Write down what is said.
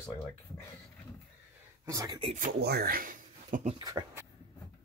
It's like an 8-foot wire. Holy crap.